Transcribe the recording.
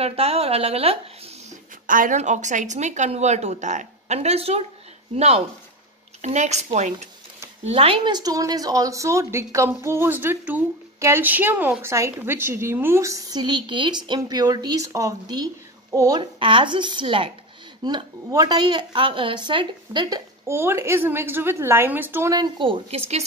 करता है और अलग अलग iron oxides में convert होता है। Understood? Now next point, limestone is also decomposed to calcium oxide which removes silicates impurities of the ore as slag. What I said that ore is mixed with limestone and coal. किसके?